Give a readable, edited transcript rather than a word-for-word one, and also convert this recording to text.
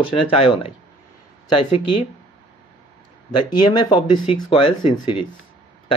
কোশ্চেনে চাইও নাই। চাইছে কি? The EMF of the six coils in series.